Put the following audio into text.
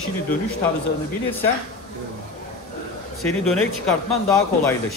Dönüş tarzlarını bilirsen seni dönek çıkartman daha kolaylaşır.